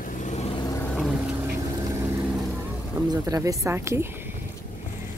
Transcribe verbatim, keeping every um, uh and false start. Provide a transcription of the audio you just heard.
Ó. Vamos atravessar aqui.